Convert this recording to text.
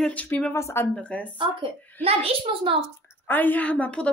Jetzt spielen wir was anderes. Okay. Nein, ich muss noch. Ah ja, mein Bruder.